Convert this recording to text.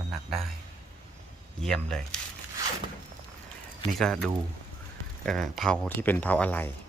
น้ำหนักได้ เยี่ยมเลย นี่ก็ดู เพลาที่เป็นเพลาอะไหล่